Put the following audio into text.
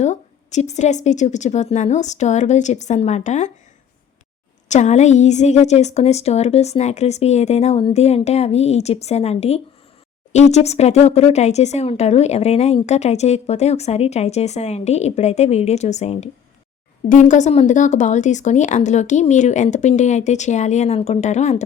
Chips recipe చూపించబోతున్నాను. Storable chips అనమాట. చాలా ఈజీగా చేసుకునే storable snack recipe ఏదైనా ఉంది అంటే అవి ఈ చిప్సేనండి. ఈ చిప్స్ ప్రతి ఒక్కరూ ట్రై చేసే ఉంటారు. ఎవరైనా ఇంకా ట్రై చేయకపోతే ఒకసారి ట్రై చేసేయండి. ఇప్పుడైతే వీడియో చూసేయండి. దీనికోసం ముందుగా ఒక బౌల్ తీసుకొని అందులోకి మీరు ఎంత పిండి అయితే చేయాలి అని అనుకుంటారో అంత